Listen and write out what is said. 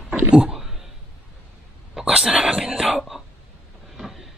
Oh, bukas na naman pinto.